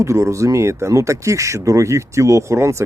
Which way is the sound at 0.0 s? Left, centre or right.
Right.